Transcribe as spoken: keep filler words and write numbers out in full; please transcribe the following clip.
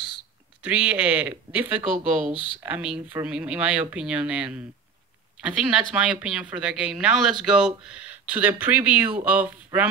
Three uh, difficult goals. I mean, for me, in my opinion, and I think that's my opinion for that game. Now let's go to the preview of Real.